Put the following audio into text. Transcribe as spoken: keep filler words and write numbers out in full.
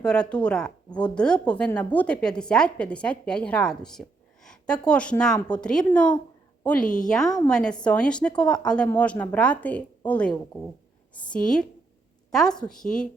Температура води повинна бути п'ятдесят-п'ятдесят п'ять градусів. Також нам потрібно олія, у мене соняшникова, але можна брати оливкову, сіль та сухі.